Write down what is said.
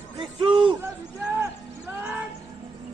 Rishu.